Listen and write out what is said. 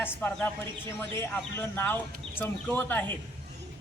स्पर्धा परीक्षेमध्ये आपलं नाव चमकवत आहेत.